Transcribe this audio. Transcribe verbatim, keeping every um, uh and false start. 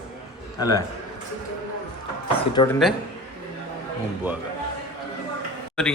അല്ലേ? സിറ്റൗട്ടിന്റെ മുമ്പ് ഭാഗം.